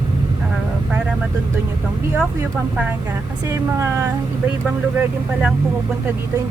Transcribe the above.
Para matunton nyo tong BOQ Pampanga. Kasi mga iba-ibang lugar din pala ang pumupunta dito.